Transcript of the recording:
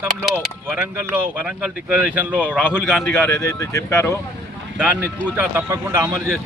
గతంలో వరంగల్ డిక్లరేషన్లో రాహుల్ గాంధీ గారు ఏదైతే చెప్పారో దాన్ని తూచా తప్పకుండా అమలు చేసి.